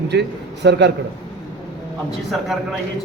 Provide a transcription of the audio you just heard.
तुमची सरकारकडं? आमची सरकारकडे हीच.